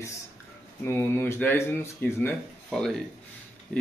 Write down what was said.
Nos 10 e nos 15, né? Falei.